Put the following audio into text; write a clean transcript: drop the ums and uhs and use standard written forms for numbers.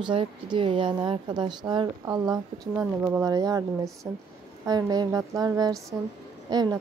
Uzayıp gidiyor yani arkadaşlar. Allah bütün anne babalara yardım etsin. Hayırlı evlatlar versin. Evlat.